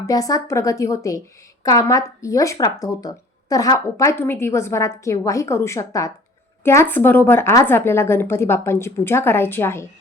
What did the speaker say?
अभ्यासात प्रगती होते, कामात यश प्राप्त होतं. तर हा उपाय तुम्ही दिवसभरात केव्हाही करू शकतात. त्याचबरोबर आज आपल्याला गणपती बाप्पांची पूजा करायची आहे.